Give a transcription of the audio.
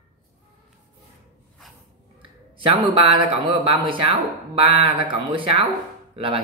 63 ta cộng với 36, 3 ta cộng với 6 là bằng.